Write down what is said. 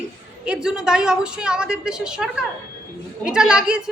এর জন্য দায়ী অবশ্যই আমাদের দেশের সরকার। এটা লাগিয়েছে।